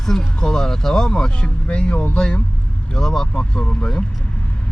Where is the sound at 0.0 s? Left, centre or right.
Centre.